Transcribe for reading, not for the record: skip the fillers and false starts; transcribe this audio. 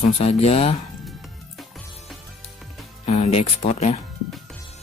Langsung saja diekspor ya.